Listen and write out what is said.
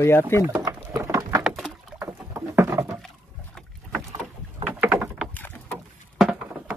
Yatin.